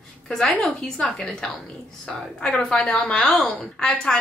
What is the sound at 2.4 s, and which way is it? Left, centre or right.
A woman's voice, centre.